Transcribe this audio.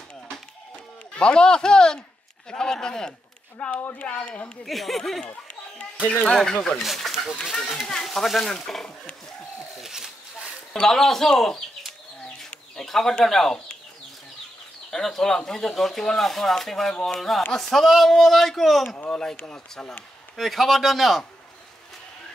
ভালো আছেন? এই খাবারটা নেন। না, ওটি আর খাবারটা নেন। ভালো আছো? এই খাবারটা নাও। এটা তোলাম, তুমি তো ধরতে পারো না, তোমার হাতে পায়ে বল না। আসসালামু আলাইকুম। ওয়ালাইকুম আসসালাম। এই খাবারটা নাও।